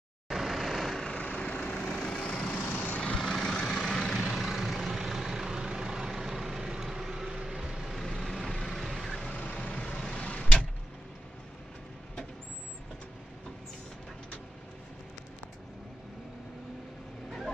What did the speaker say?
(no speech)